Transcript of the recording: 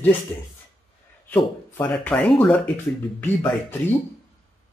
Distance. So for a triangular it will be B by 3.